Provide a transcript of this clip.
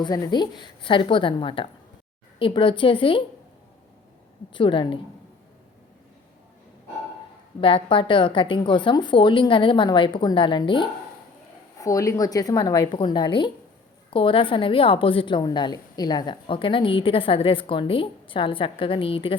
అనేది సరిపోదన్నమాట. ఇప్పుడు వచ్చేసి చూడండి, back part cutting కోసం ఫోల్డింగ్ అనేది మన వైపుకు ఉండాలండి. ఫోల్డింగ్ వచ్చేసి మన వైపుకు ఉండాలి. కోరాస్ అనేవి ఆపోజిట్లో ఉండాలి ఇలాగా. ఓకేనా? నీట్గా సదిరేసుకోండి, చాలా చక్కగా నీట్గా.